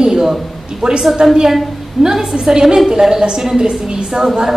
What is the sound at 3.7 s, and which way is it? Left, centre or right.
Speech, right.